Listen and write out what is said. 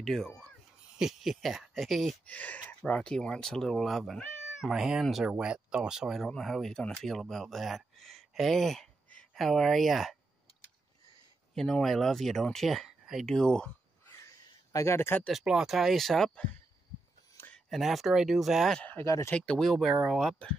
Do. Yeah, hey, Rocky wants a little loving. My hands are wet, though, so I don't know how he's going to feel about that. Hey, how are ya? You know I love you, don't you? I do. I got to cut this block of ice up. And after I do that, I got to take the wheelbarrow up.